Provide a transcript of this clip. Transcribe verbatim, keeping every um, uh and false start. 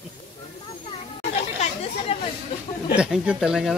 Thank you Telangana.